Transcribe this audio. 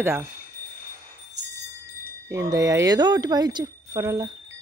ఏందయ్యా ఏదో ఒకటి వాయించు పర్వాలా.